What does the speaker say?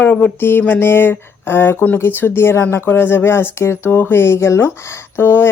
পরবর্তী মানে কোনো কিছু দিয়ে রান্না করা যাবে। আজকে তো হয়েই গেল। তো।